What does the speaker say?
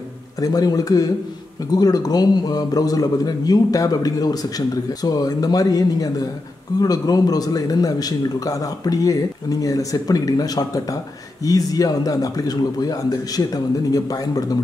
அதே மாதிரி உங்களுக்கு கூகுளோட க்ரோம் ப்ரௌசரில் பார்த்தீங்கன்னா நியூ டேப் அப்படிங்கிற ஒரு செக்ஷன் இருக்குது. ஸோ இந்த மாதிரி நீங்கள் அந்த கூகுளோட க்ரோம் ப்ரௌசரில் என்னென்ன விஷயங்கள் இருக்கோ அதை அப்படியே நீங்கள் செட் பண்ணிக்கிட்டீங்கன்னா ஷார்ட்கட்டாக ஈஸியாக வந்து அந்த அப்ளிகேஷனுக்குள்ளே போய் அந்த விஷயத்தை வந்து நீங்கள் பயன்படுத்த முடியும்.